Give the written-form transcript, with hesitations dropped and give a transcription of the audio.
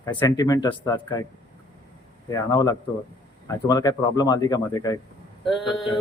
काय सेंटिमेंट असतात, काय ते आणावं लागतं. आणि तुम्हाला काय प्रॉब्लेम आली का मध्ये काय?